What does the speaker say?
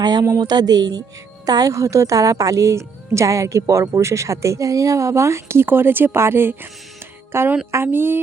মায়া মমতা দেয়নি, তাই হয়তো তারা পালিয়ে যায় আর কি পরপুরুষের সাথে। জানি না বাবা কী করে যে পারে, কারণ আমি।